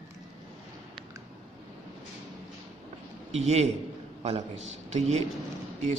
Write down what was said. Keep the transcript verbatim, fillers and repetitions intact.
ये वाला फेस, तो ये ये।